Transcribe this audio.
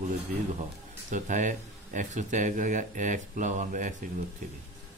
B ঘ। তো তাই এক্স হচ্ছে এক জায়গায় x plus one by x equal 3।